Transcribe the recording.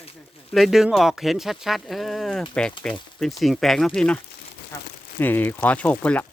เลยดึงออกเห็นชัดๆ เออ แปลกแปลกเป็นสิ่งแปลกเนาะพี่เนาะ ครับ นี่ขอโชคเพิ่นละ